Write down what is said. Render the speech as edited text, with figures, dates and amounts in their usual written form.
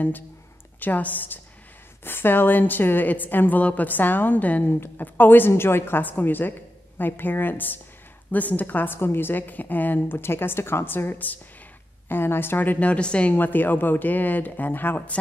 And just fell into its envelope of sound, and I've always enjoyed classical music. My parents listened to classical music and would take us to concerts, and I started noticing what the oboe did and how it